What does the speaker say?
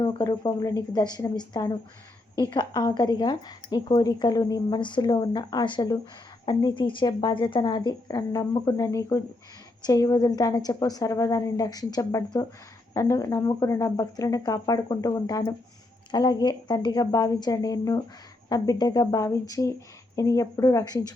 ఒక రూపంలో నీకు దర్శనమిస్తాను. ఇక ఆఖరిగా నీ కోరికలు, నీ మనసులో ఉన్న ఆశలు అన్నీ తీర్చే బాధ్యత నాది. నన్ను నమ్ముకున్న నీకు చేయి వదులుతానని చెప్పు. సర్వదా నేను రక్షించబడుతూ నన్ను నమ్ముకున్న నా భక్తులను కాపాడుకుంటూ ఉంటాను. అలాగే తండ్రిగా భావించిన నేను నా బిడ్డగా భావించి నేను ఎప్పుడూ రక్షించు.